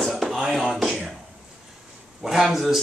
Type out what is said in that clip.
It's an ion channel. What happens is